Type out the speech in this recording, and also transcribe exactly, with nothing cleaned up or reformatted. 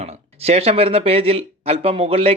ശേഷം വരുന്ന പേജിൽ അല്പം മുകളിലേക്ക്.